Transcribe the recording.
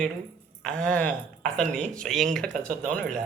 అతన్ని స్వయంగా కలిసి వద్దామని వెళ్ళాను.